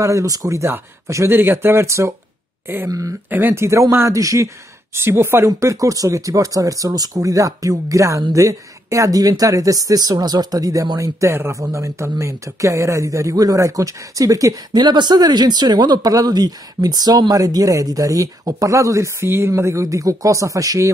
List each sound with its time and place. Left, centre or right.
0.0 s speech: right
3.3 s speech: right
3.5 s speech: right
4.9 s speech: right
5.6 s speech: right
14.7 s speech: right
19.2 s speech: right